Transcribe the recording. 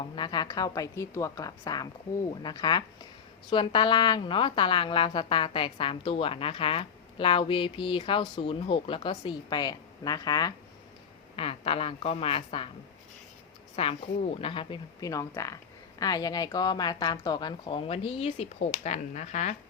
นะคะ เข้าไปที่ตัวกลับ 3 คู่นะคะ ส่วนตารางเนาะตารางลาวสตาร์แตก 3 ตัวนะคะลาว VIP เข้า 06 แล้วก็ 48 นะคะ ตารางก็มา 3 คู่นะคะพี่น้องจ๋ายังไงก็มาตามต่อกันของวันที่ 26 กันนะคะ